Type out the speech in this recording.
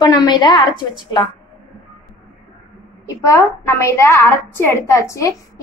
இப்போ நம்ம இதை அரைச்சி வச்சுக்கலாம். இப்போ நம்ம இதை அரைச்சி எடுத்தாச்சு.